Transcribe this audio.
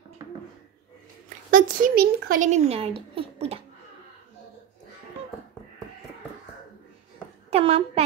Bakayım benim kalemim nerede? Heh, burada. Tamam ben.